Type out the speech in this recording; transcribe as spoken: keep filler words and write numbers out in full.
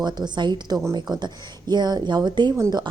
ಅಥವಾ ಸೈಟ್ ತೊಗೊಬೇಕು ಅಂತ ಯಾವುದೇ ಒಂದು.